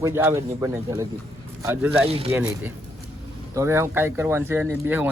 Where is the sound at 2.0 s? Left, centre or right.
Right.